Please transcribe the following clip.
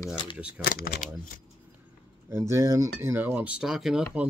That we just got one. And then, you know, I'm stocking up on